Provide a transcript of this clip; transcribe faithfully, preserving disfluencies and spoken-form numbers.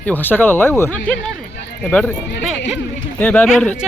ಇವು ಹಸಕಾಳಲ್ಲ ಇವು? ಏ ಬ್ಯಾಡ್ರಿ, ಏ ಬ್ಯಾ ಬ್ಯಾಡ್ರಿ.